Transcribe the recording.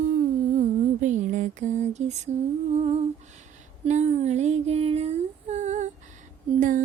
ಬೆಳಕಾಗಿಸು ನಾಳೆಗಳ.